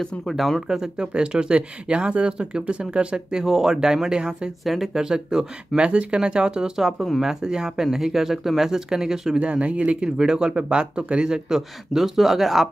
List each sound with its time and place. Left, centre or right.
0.3 s speech: centre
0.6 s speech: centre
3.4 s speech: centre
5.8 s speech: right
6.8 s speech: centre
9.4 s speech: right; by 12.6 s centre